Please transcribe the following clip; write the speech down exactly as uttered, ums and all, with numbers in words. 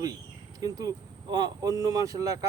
কিন্তু অ- অন্য মানুষের।